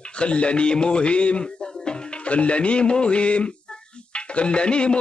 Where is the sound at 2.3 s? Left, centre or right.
Left.